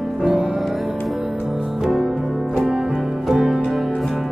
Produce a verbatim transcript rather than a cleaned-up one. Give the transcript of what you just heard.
While.